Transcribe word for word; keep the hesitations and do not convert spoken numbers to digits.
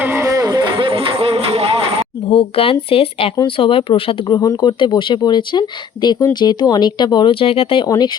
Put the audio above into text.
ভোগ গান শেষ, এখন সবাই প্রসাদ গ্রহণ করতে বসে পড়েছেন। দেখুন, যেহেতু অনেকটা বড় জায়গা, তাই অনেক।